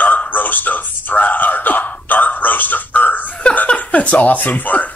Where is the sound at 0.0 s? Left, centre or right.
Left.